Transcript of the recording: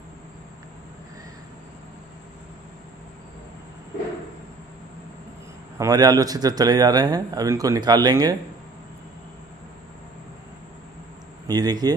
हमारे आलू अच्छी तरह तले जा रहे हैं। अब इनको निकाल लेंगे। ये देखिए।